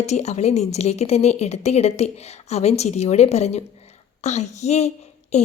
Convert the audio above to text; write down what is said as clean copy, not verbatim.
അവളെ നെഞ്ചിലേക്ക് തന്നെ എടുത്തു കിടത്തി അവൻ ചിരിയോടെ പറഞ്ഞു. അയ്യേ,